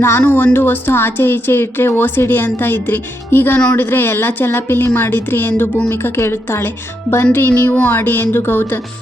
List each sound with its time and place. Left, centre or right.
0.2 s speech: left